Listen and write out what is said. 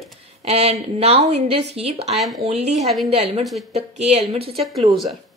And now in this heap, I am only having the elements with the k elements which are closer.